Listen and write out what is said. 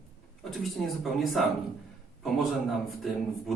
Oczywiście nie zupełnie sami. Pomoże nam w tym w